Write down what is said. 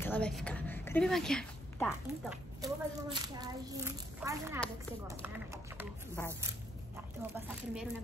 Ela vai ficar. Cadê minha maquiagem? Tá, então, eu vou fazer uma maquiagem quase nada que você gosta, né, mãe? Tipo, Vai. Tá, então eu vou passar primeiro o negócio.